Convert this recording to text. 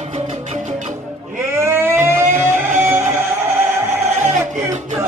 Kita.